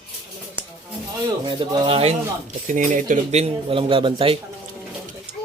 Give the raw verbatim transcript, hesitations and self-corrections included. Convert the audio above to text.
Mamaya daw po kakain. At si Nini ay tulog din. Walang magbabantay.